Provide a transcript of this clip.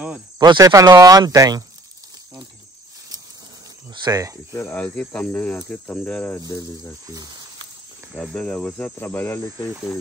Você falou ontem. Ontem. Você. Aqui também era deles aqui. Da abelha, você trabalhar ali, quem.